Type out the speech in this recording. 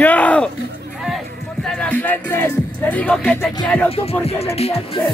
¡Yo! ¡Ponte las lentes! Te digo que te quiero, ¿tú por qué me mientes?